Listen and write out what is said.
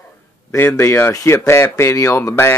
Then the ship halfpenny on the back.